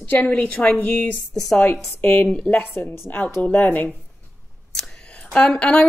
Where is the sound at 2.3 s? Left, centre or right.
Left.